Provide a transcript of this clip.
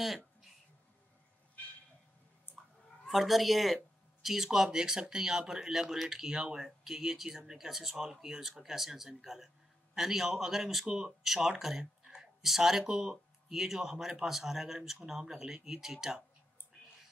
Further ये चीज़ को आप देख सकते हैं, यहाँ पर एलेबोरेट किया हुआ है कि ये चीज़ हमने कैसे सॉल्व की और इसका कैसे आंसर निकाला है। एनी how, अगर हम इसको शॉर्ट करें, इस सारे को, ये जो हमारे पास आ रहा है, अगर हम इसको नाम रख लें ई थीटा।